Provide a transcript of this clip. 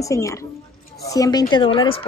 Enseñar. $120 por